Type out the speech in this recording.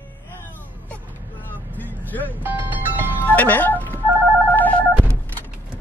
Hey, man.